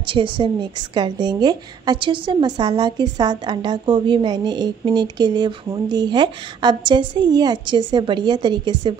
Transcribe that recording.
अच्छे से मिक्स कर देंगे। अच्छे से मसाला के साथ अंडा को भी मैंने 1 मिनट के लिए भून ली है। अब जैसे ये अच्छे से बढ़िया तरीके से।